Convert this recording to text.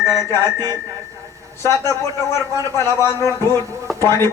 गळ्याच्या हाती सात पोट वर पांडपाला बांधून ठेवून पाणी.